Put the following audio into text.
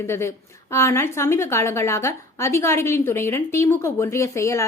இருந்தது. ஆனால் சமீப காலங்களாக அதிகாரிகளின் துணையுடன் திமுக ஒன்றிய செயலாளர்.